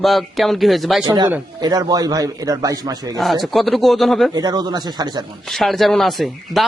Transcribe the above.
বা কেমন কি হয়েছে? 22 মাস বলেন। এটার বয়স ভাই, এটার 22 মাস হয়ে গেছে। আচ্ছা, কতটুকু ওজন হবে? এটার ওজন আছে 4.5 মণ। 4.5 মণ আছে। দাম?